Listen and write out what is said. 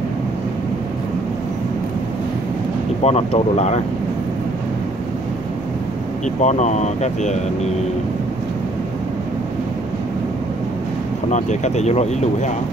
Ib pob no 6 dollar na. Ib pob no kab tias nws, qhov no ces kab tias yuav luag ib lus thiab.